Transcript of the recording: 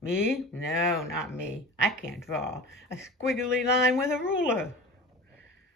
Me? No, not me. I can't draw a squiggly line with a ruler.